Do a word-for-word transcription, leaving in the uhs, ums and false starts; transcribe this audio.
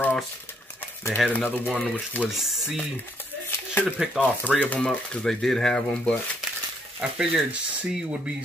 They had another one, which was C. Should have picked all three of them up because they did have them, but I figured C would be.